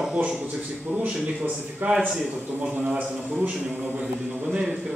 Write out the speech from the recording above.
Пошуку цих всіх порушень, їх класифікації, тобто можна навести на порушення, воно в вигляді новини відкривається.